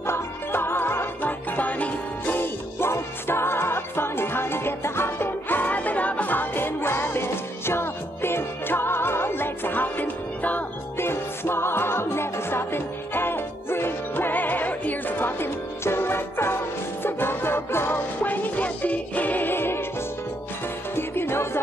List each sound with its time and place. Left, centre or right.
0.0 s music: left
11.1 s music: left
20.9 s music: left